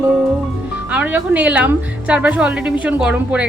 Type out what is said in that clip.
আমরা যখন এলাম চারপাশে অলরেডি ভীষণ গরম পড়ে।